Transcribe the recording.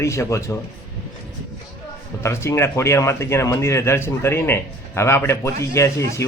કરી શકો છો. તો તરસિંગડા ખોડિયાર માતાજીના મંદિરે દર્શન કરીને હવે આપણે પહોંચી ગયા છીએ. શિવ.